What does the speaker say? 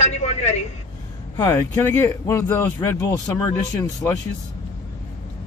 Hi, can I get one of those Red Bull Summer Edition slushies?